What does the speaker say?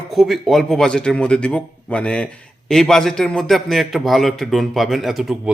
খুবই অল্প বাজেটের মধ্যে দিব, মানে এই বাজেটের মধ্যে আপনি একটা ভালো একটা ড্রোন পাবেন এতটুকু।